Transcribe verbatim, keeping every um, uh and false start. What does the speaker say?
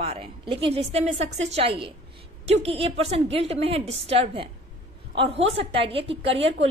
रहे हैं, लेकिन रिश्ते में सक्सेस चाहिए क्योंकि ये पर्सन गिल्ट में है, डिस्टर्ब है और हो सकता है डियर कि करियर को।